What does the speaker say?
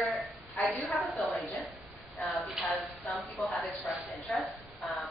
I do have a film agent because some people have expressed interest.